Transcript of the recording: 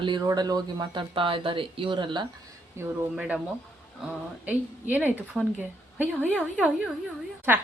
ಅಲ್ಲಿ ರೋಡಲ್ಲಿ ಹೋಗಿ ಮಾತಾಡ್ತಾ ಇದ್ದಾರೆ ಇವರೆಲ್ಲ, ಇವರು ಮೇಡಮು. ಏಯ್, ಏನಾಯಿತು ಫೋನ್ಗೆ? ಅಯ್ಯೋ ಅಯ್ಯೋ ಅಯ್ಯೋ ಅಯ್ಯೋ ಅಯ್ಯೋ ಅಯ್ಯೋ. ಛಾ.